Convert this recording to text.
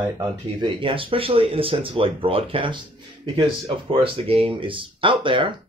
On TV. Yeah, especially in the sense of like broadcast, because of course the game is out there.